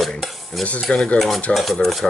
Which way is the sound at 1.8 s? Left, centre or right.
Left.